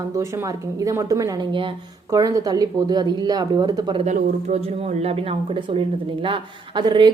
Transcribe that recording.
சந்தோஷமாக இருக்கீங்க, இதை மட்டுமே நினைங்க. குழந்தை தள்ளி போகுது, அது இல்லை அப்படி வருத்தப்படுறதால ஒரு பிரயோஜனமும் இல்லை அப்படின்னு அவங்க கிட்ட சொல்லியிருந்தது இல்லைங்களா? அதை.